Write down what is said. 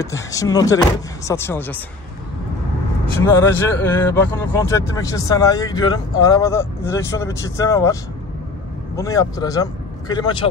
Şimdi notere gidip satışını alacağız. Şimdi aracı bakımını kontrol ettirmek için sanayiye gidiyorum. Arabada direksiyonda bir titreme var. Bunu yaptıracağım. Klima